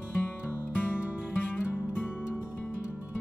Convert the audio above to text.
(no speech)